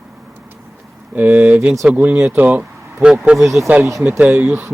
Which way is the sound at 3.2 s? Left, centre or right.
Centre.